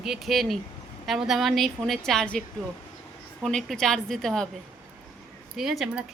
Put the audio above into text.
গিয়ে খেয়ে নিই। তার মধ্যে আমার নেই ফোনের চার্জ, একটুও ফোনে একটু চার্জ দিতে হবে। ঠিক আছে, আমরা।